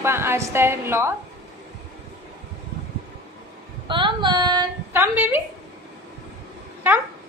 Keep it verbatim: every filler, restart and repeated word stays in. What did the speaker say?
اج دا vlog۔ Paman, come baby, come.